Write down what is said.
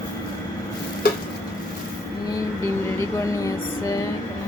উনি ডিম রেডি করে নিয়ে এসছে।